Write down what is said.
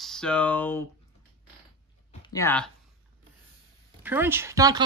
So, yeah. Pretty much Donkey